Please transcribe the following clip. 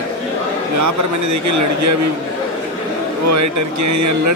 यहाँ पर मैंने देखी लड़कियाँ भी वो है, टर्की हैं या।